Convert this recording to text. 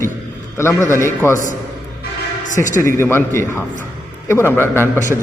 তাহলে আমরা জানি কস 60 ডিগ্রি মান কি? হাফ। এবার আমরা ডান পাশে।